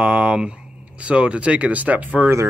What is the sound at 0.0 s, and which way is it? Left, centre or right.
Speech, centre.